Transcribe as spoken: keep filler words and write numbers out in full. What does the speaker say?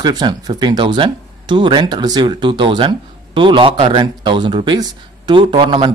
Subscription fifteen thousand, to rent received two thousand, to locker rent thousand rupees, to tournament.